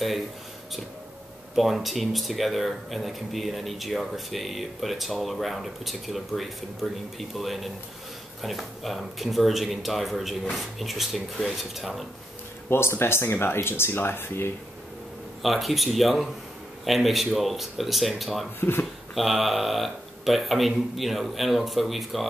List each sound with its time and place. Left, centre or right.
1.5 s speech: centre
12.6 s speech: left
15.4 s speech: centre
18.6 s speech: left
19.1 s speech: centre